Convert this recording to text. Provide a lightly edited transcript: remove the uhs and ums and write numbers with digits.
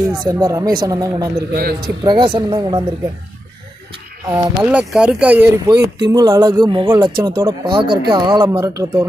சேர்ந்த ரமேஷ் அண்ணன் தான் கொண்டாந்துருக்காரு. பிரகாஷ் அண்ணன் தான் கொண்டாந்துருக்காரு. நல்ல கருக்கா ஏறி போய் திமிழ் அழகு முக லட்சணத்தோட பார்க்கறக்கு ஆழ மிரட்டுற.